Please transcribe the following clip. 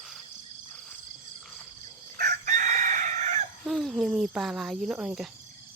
ยังมีปลาหลายอยู่เนาะอันกะ